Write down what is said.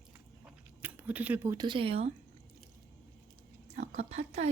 모두들 뭐 드세요? 아까 팟타이.